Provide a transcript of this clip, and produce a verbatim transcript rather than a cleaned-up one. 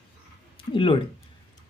ಇಲ್ಲಿ ನೋಡಿ.